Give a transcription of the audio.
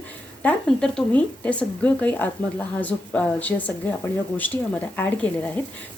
त्यानंतर तुम्ही ते सगळं काही आतमधला हा जो जे सगळे आपण या गोष्टी यामध्ये ॲड केलेल्या आहेत.